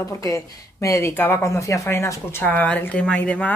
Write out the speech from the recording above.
Porque me dedicaba cuando hacía faena a escuchar el tema y demás.